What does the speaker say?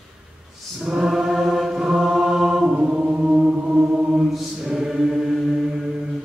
Svētā uguns.